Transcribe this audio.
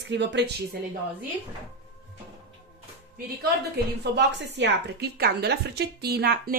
Scrivo precise le dosi. Vi ricordo che l'info box si apre cliccando la freccettina.